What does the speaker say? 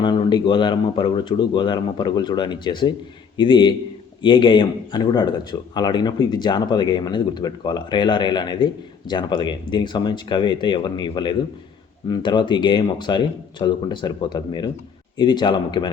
నుండి గోదారమ్మ పరుగులు చూడు, గోదారమ్మ పరుగులు చూడు అని ఇచ్చేసి ఇది ఏ గేయం అని కూడా అడగచ్చు. అలా అడిగినప్పుడు ఇది జానపద గేయం అనేది గుర్తుపెట్టుకోవాలి. రేలా రేలా అనేది జానపద గేయం. దీనికి సంబంధించి కవి అయితే ఎవరిని ఇవ్వలేదు. తర్వాత ఈ గేయం ఒకసారి చదువుకుంటే సరిపోతుంది మీరు. ఇది చాలా ముఖ్యమైన.